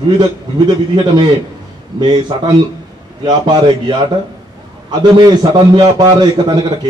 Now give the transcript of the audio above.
විවිධ විදිහට මේ සටන් ව්‍යාපාරය ගියාට අද මේ සටන් ව්‍යාපාරය එක තැනකට.